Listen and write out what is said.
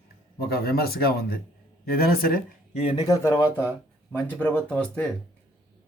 ఒక విమర్శగా ఉంది. ఏదైనా సరే ఈ ఎన్నికల తర్వాత మంచి ప్రభుత్వం వస్తే.